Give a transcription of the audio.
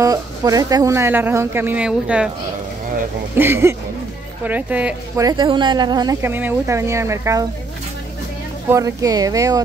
Por esta es una de las razones que a mí me gusta. Por esta es una de las razones que a mí me gusta venir al mercado. Porque veo